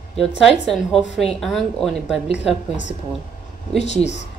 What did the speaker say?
Your tithes and offering hang on a biblical principle, which is